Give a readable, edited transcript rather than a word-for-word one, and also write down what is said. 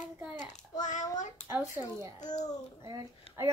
Haven't got Elsa yet. I